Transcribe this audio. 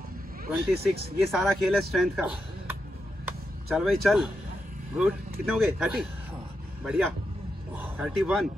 26। ये सारा खेल है स्ट्रेंथ का। चल भाई चल, गुड। कितने हो गए? 30, बढ़िया। 31।